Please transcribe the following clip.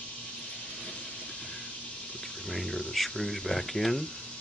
Put the remainder of the screws back in.